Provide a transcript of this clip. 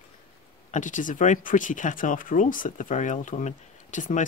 And it is a very pretty cat after all, said the very old woman. It is the most